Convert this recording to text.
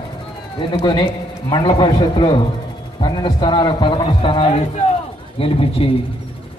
ఎన్నుకొని మండల పరిషత్తులో 12 స్థానాలకు 11 స్థానాలు గెలిపించి.